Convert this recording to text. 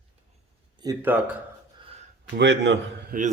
І так, видно.